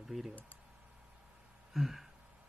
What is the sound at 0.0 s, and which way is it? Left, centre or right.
Speech, centre.